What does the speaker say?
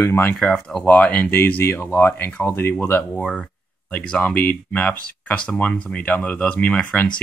Minecraft a lot and DayZ a lot and Call of Duty World at War, like zombie maps, custom ones. I mean, downloaded those. Me and my friend